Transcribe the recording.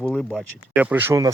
Були бачити. Я прийшов на.